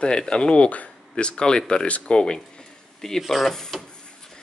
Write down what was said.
And look, this caliper is going deeper.